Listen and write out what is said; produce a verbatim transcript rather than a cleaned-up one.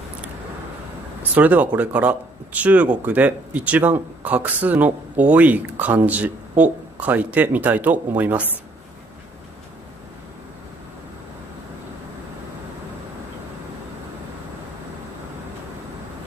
それではこれから中国で一番画数の多い漢字を書いてみたいと思います。